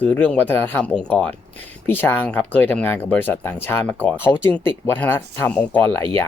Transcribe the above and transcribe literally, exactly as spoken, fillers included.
คือเรื่องวัฒนธรรมองค์กร พี่ช้างครับเคยทำงานกับบริษัทต่างชาติมาก่อน เขาจึงติดวัฒนธรรมองค์กรหลายอย่าง